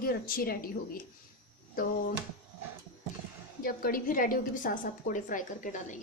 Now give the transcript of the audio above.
और अच्छी रेडी होगी। तो जब कढ़ी भी रेडी होगी, भी साथ साथ पकौड़े फ्राई करके डालेंगे।